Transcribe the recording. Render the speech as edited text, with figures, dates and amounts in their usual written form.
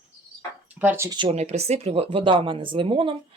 Перчик чорний присиплю, вода у мене з лимоном.